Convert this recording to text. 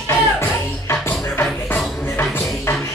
Con el reggaetón every day.